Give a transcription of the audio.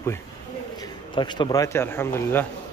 Так что, братья, альхамдулилля.